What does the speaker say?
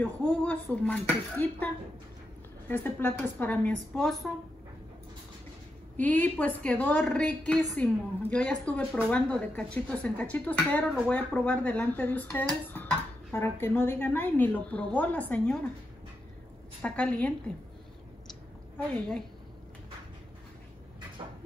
Jugo, su mantequita. Este plato es para mi esposo. Y pues quedó riquísimo. Yo ya estuve probando de cachitos en cachitos, pero lo voy a probar delante de ustedes para que no digan, ay, ni lo probó la señora. Está caliente. Ay, ay, ay.